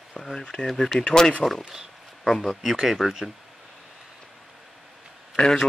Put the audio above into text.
5, 10, 15, 20 photos on the UK version. There's a